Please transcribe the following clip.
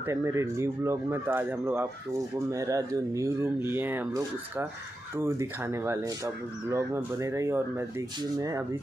है मेरे new blog में। तो आज हम लोग आप लोगों को मेरा जो न्यू रूम लिए हैं हम लोग उसका टूर दिखाने वाले हैं। तो आप लोग ब्लॉग में बने रहिए। और मैं देखिए मैं अभी।